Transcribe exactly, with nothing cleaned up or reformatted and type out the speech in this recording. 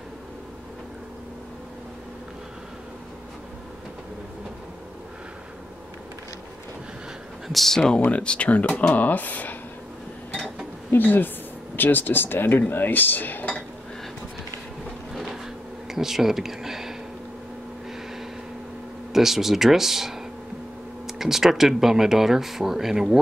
And so when it's turned off, it is just a standard nice. Okay, let's try that again. This was a dress constructed by my daughter for an award.